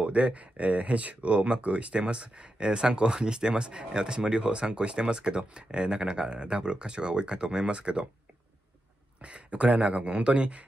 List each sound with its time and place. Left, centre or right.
0.0 s speech: right
9.2 s speech: right